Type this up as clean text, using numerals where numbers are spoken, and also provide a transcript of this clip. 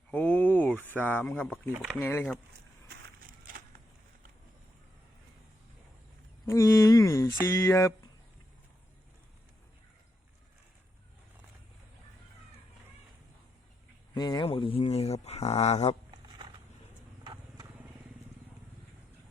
โอ้สามครับบักนี่บักไงเลยครับ นี่สี่ครับ นี่บักนี่หิงไงครับหาครับ